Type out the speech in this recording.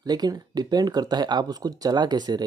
लेकिन डिपेंड करता है आप उसको चला कैसे रहे।